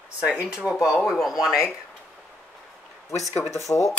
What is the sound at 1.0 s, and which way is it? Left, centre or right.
Speech, centre.